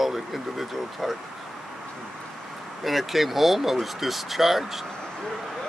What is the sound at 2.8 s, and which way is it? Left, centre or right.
Speech, centre.